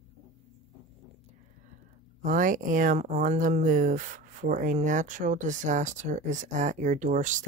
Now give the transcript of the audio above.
I am on the move, for a natural disaster is at your doorstep.